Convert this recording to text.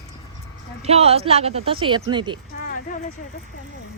ठेवावंच लागत, तसं येत नाही ते. हा, ठेवल्याशिवाय कसं काय नाही.